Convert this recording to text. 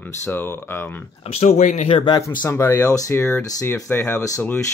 So I'm still waiting to hear back from somebody else here to see if they have a solution.